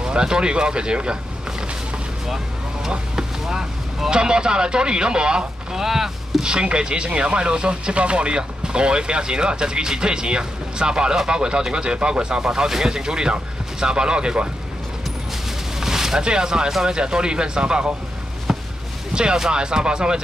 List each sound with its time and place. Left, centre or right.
0.0 s speech: centre
2.2 s vehicle: centre
2.9 s speech: centre
5.8 s speech: centre
15.8 s speech: centre
18.5 s a sound: centre
19.1 s speech: right